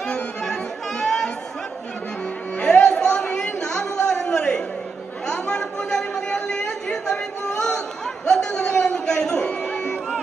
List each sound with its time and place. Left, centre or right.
0.0 s music: centre
2.6 s a sound: centre
5.2 s chatter: centre
8.3 s music: centre